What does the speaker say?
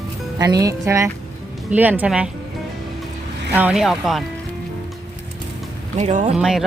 อันนี้ใช่ไหมเลื่อนใช่ไหมเอานี่ออกก่อน ไม่ร้อน ไม่